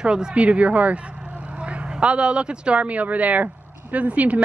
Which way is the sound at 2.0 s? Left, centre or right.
Right.